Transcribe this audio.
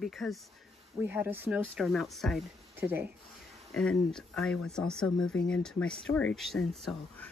Because we had a snowstorm outside today, and I was also moving into my storage, and so